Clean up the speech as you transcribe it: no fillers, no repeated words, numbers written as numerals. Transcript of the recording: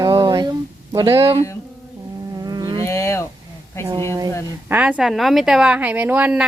โดยบ่ลืม ดีแล้วไผสิลืมเพิ่น สั่นเนาะมีแต่ว่าให้แม่นวล